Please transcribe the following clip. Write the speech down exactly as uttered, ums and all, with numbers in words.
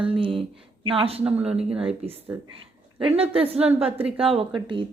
మనల్ని నాశనంలోనికి నడిపిస్తుంది. రెండో తెస్సలోని పత్రిక ఒకటి.